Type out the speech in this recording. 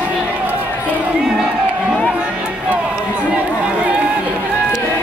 セカンド山梨。